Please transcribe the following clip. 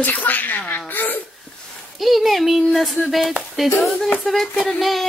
いいね、みんな滑って上手に滑ってるね。